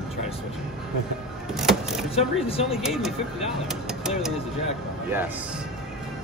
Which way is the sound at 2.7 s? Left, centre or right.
Centre.